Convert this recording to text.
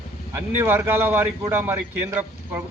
అన్ని వర్గాల వారికి కూడా మరి కేంద్ర